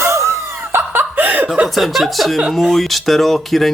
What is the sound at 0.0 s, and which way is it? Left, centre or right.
Cough, right.